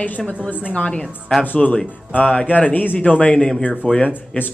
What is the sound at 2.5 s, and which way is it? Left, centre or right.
Speech, left.